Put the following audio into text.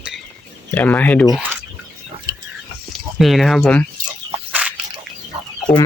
เดี๋ยวมาให้ดู นี่นะครับผม คู่